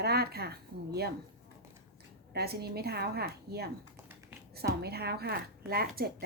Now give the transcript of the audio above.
ราชค่ะเยี่ยม ราชินีไม้เท้าค่ะ เยี่ยม 2ไม้เท้าค่ะ และ7